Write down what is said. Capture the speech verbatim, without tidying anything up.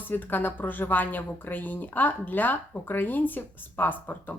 Посвідка на проживання в Україні, а для українців з паспортом.